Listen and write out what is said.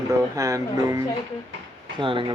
Handloom സാധനങ്ങൾ.